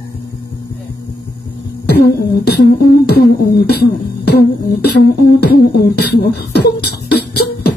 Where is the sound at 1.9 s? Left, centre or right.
Left.